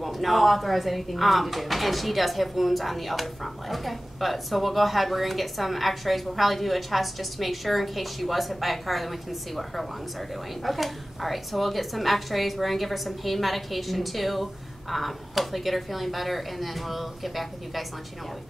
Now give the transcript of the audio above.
Won't know. I'll authorize anything you need to do. And she does have wounds on the other front leg. Okay. But so we'll go ahead, we're gonna get some x-rays. We'll probably do a chest just to make sure in case she was hit by a car, then we can see what her lungs are doing. Okay. All right, so we'll get some x-rays. We're gonna give her some pain medication too. Hopefully get her feeling better, and then we'll get back with you guys and let you know what we